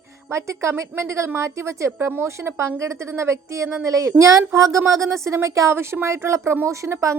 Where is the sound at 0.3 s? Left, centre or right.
Right.